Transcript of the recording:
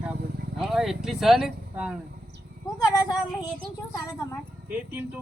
હા, એટલી છે ને. શું કરો છો? હેતીમ શું ચાલે તમારે? ખેતીમાં તો.